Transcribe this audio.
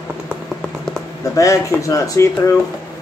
The back is not see-through.